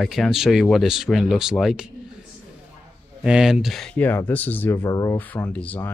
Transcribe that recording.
I can't show you what the screen looks like. And yeah, this is the overall front design.